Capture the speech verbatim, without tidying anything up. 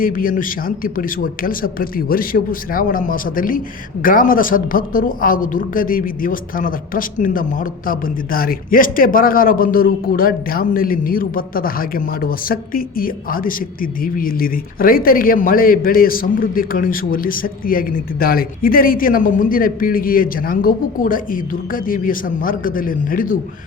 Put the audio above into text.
ದೇವಿಯನ್ನು ಶಾಂತಿಪಡಿಸುವ ಕೆಲಸ ಪ್ರತಿ ವರ್ಷವೂ ಶ್ರಾವಣ ಮಾಸದಲ್ಲಿ ಗ್ರಾಮದ ಸದ್ಭಕ್ತರು ಹಾಗೂ ದುರ್ಗಾದೇವಿ ದೇವಸ್ಥಾನದ ಟ್ರಸ್ಟ್ನಿಂದ ಮಾಡುತ್ತಾ ಬಂದಿದ್ದಾರೆ. ಎಷ್ಟೇ ಬರಗಾಲ ಬಂದರೂ ಕೂಡ ಡ್ಯಾಂನಲ್ಲಿ ನೀರು ಬತ್ತದ ಹಾಗೆ ಮಾಡುವ ಶಕ್ತಿ ಈ ಆದಿಶಕ್ತಿ ದೇವಿಯಲ್ಲಿದೆ. ರೈತರಿಗೆ ಮಳೆ, ಬೆಳೆ ಸಮೃದ್ಧಿ ಕರುಣಿಸುವಲ್ಲಿ ಶಕ್ತಿಯಾಗಿ ನಿಂತಿದ್ದಾಳೆ. ಇದೇ ರೀತಿ ನಮ್ಮ ಮುಂದಿನ ಪೀಳಿಗೆಯ ಜನಾಂಗವೂ ಕೂಡ ಈ ದುರ್ಗಾದೇವಿಯ ಸನ್ಮಾರ್ಗದಲ್ಲಿ ನಡೆದು.